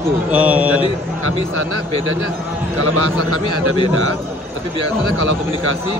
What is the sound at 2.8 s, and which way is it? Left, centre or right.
Speech, right.